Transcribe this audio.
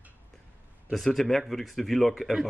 Das wird der merkwürdigste Vlog ever.